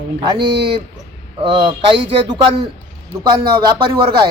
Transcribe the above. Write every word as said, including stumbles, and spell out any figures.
आणि अ, काही जे दुकान दुकान व्यापारी वर्ग आहे.